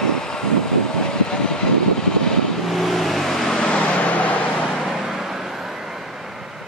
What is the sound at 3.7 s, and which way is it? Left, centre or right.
Vehicle, left.